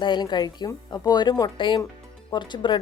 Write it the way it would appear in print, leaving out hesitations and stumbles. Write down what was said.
എന്തായാലും കഴിക്കും. അപ്പോൾ ഒരു മുട്ടയും കുറച്ച് ബ്രെഡ്.